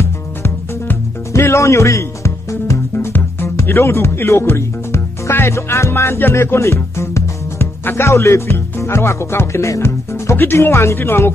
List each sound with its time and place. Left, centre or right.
0.0 s music: left
3.6 s speech: left